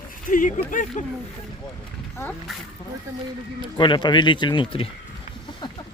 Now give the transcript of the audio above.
Ти її купив? А? Ну, это мои любимые. Коля, повелитель внутри.